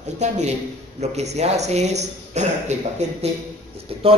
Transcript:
Ahí está, miren, lo que se hace es que el paciente expectore.